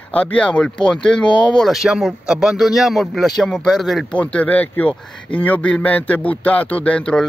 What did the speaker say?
Abbiamo il ponte nuovo, abbandoniamo, lasciamo perdere il ponte vecchio ignobilmente buttato dentro.